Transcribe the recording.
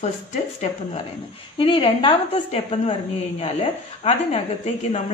First step എന്ന് പറയുന്നത്. ഇനി രണ്ടാമത്തെ സ്റ്റെപ്പ് എന്ന് പറഞ്ഞു കഴിഞ്ഞാൽ അതിനകത്തേക്ക് നമ്മൾ